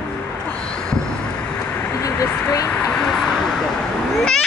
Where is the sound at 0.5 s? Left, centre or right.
Centre.